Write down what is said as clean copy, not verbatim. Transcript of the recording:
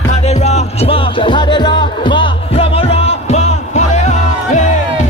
Hare Rama, Hare Rama, Rama Rama, Hare Hare.